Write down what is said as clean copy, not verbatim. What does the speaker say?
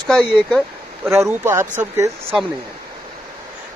उसका ही एक प्रारूप आप सबके सामने है।